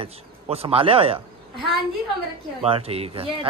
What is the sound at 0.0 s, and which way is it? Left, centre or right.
A man's voice, centre.